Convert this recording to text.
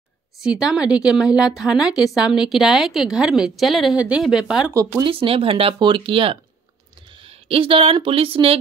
सीतामढ़ी के महिला थाना के सामने किराए के घर में चल रहे देह व्यापार को पुलिस ने भंडाफोड़ किया। इस दौरान पुलिस ने